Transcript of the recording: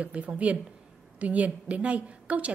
Với phóng viên. Tuy nhiên, đến nay, câu trả.